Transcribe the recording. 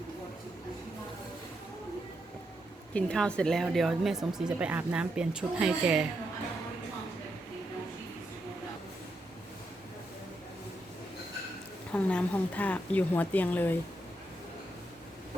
กินข้าวเสร็จแล้วเดี๋ยวแม่สมศรีจะไปอาบน้ำเปลี่ยนชุดให้แก ห้องน้ำห้องท่าอยู่หัวเตียงเลย